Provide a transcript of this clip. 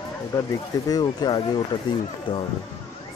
ওটা দেখতে পেয়ে ওকে আগে ওটাতেই উঠতে হবে।